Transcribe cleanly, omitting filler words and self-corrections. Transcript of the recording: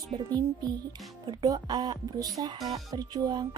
Bermimpi, berdoa, berusaha, berjuang.